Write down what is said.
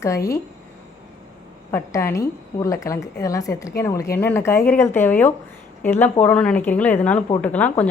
காய், பட்டாணி, உருளைக்கிழங்கு இதெல்லாம் சேர்த்துருக்கேன். உங்களுக்கு என்னென்ன காய்கறிகள் தேவையோ எதெல்லாம் போடணும்னு நினைக்கிறீங்களோ எதுனாலும் போட்டுக்கலாம். கொஞ்சம்.